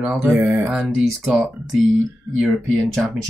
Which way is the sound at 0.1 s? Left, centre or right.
Right.